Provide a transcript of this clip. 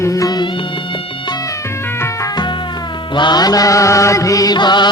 വാനാധിവാ.